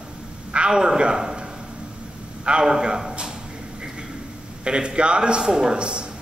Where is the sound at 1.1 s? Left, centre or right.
Right.